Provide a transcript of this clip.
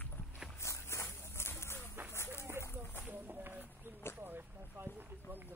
When you get lost in the forest, I find this is one of the